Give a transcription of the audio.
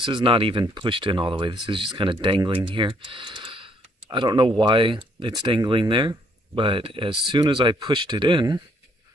This is not even pushed in all the way. This is just kind of dangling here. I don't know why it's dangling there, but as soon as I pushed it in,